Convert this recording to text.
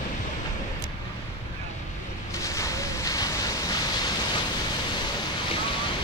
(no speech)